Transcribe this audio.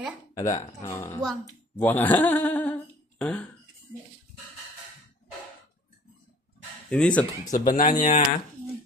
Ada. Ada. Buang. Buang. Ini sebenarnya.